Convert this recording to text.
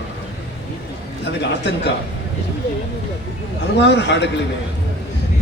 ನನಗೆ ಆತಂಕ. ಹಲವಾರು ಹಾಡುಗಳಿವೆ.